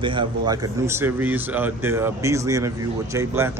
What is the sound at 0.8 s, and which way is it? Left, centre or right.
Speech, centre.